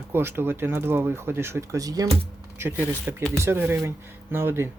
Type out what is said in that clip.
Коштувати на два виходи швидкоз'єм 450 гривень, на один.